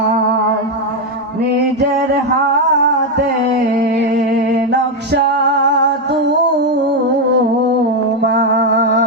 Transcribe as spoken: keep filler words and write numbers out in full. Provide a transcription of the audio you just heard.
নিজের হাতে নকশা তোমার।